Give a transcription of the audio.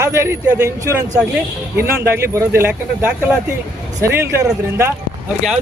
ಯಾವುದೇ ರೀತಿಯಾದ ಇನ್ಶೂರೆನ್ಸ್ ಆಗಲಿ ಇನ್ನೊಂದಾಗಲಿ ಬರೋದಿಲ್ಲ. ಯಾಕಂದರೆ ದಾಖಲಾತಿ ಸರಿ ಇಲ್ಲದೆ ಇರೋದ್ರಿಂದ ಅವ್ರಿಗೆ ಯಾವುದೇ.